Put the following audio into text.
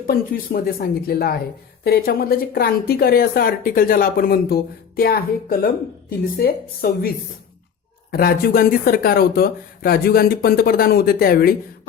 25 मध्ये सांगितलेलं आहे. तर याच्यामधलं जे क्रांतिकारी असं आर्टिकल ज्याला आपण म्हणतो ते आहे कलम 326. राजीव गांधी सरकार होतं, राजीव गांधी पंतप्रधान होते त्यावेळी.